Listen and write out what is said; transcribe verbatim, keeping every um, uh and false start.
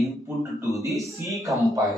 Input to the C compiler.